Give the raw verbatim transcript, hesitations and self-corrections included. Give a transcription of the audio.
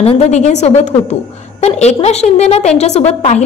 आनंद दिघेंसोबत होतो, पण एकनाथ शिंदेना त्यांच्यासोबत पाहिलं.